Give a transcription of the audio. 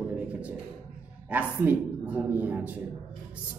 করে রেখেছে। অ্যাসলিপ, ঘুমিয়ে আছে।